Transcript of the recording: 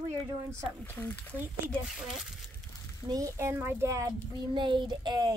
We are doing something completely different. Me and my dad, we made a